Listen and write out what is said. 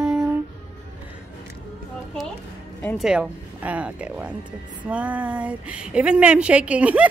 Okay. And tail. Okay, one, two, smile. Even me, I'm shaking.